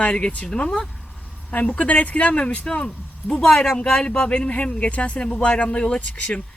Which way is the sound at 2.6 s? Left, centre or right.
Left.